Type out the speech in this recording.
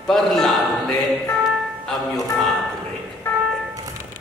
Parlarne a mio padre.